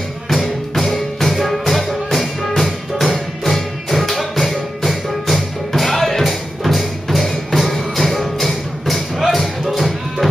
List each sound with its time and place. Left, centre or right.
0.3 s music: centre